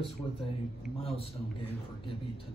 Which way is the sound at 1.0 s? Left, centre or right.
Centre.